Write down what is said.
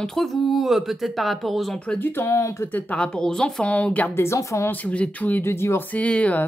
Entre vous, peut-être par rapport aux emplois du temps, peut-être par rapport aux enfants, aux garde des enfants, si vous êtes tous les deux divorcés,